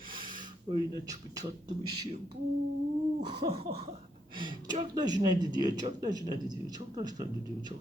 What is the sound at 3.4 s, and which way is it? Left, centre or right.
Speech, right.